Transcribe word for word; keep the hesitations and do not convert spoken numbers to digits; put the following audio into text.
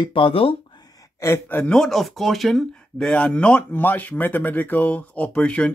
Puzzle. As a note of caution, there are not much mathematical operation.